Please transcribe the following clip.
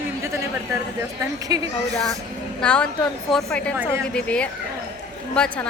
ನಿಮ್ಮ ಜೊತೆನೇ ಬರ್ತಾ ಇರೋದು ದೇವಸ್ಥಾನಕ್ಕೆ. ಹೌದಾ? ನಾವಂತೂ ಒಂದು 4-5 ಟೈಮ್ಸ್ ಹೋಗಿದ್ದೀವಿ. ತುಂಬ ಚೆನ್ನಾಗಿ.